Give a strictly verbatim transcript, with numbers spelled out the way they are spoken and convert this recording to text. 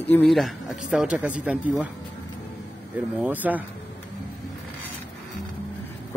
Y mira, aquí está otra casita antigua. Hermosa.